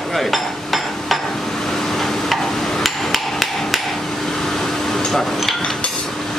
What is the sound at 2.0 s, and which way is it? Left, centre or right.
Hammer, centre.